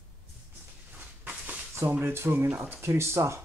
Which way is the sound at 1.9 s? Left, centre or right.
Right.